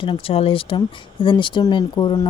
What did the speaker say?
నాకు చాలా ఇష్టం. ఏదైనా ఇష్టం లేని కూర.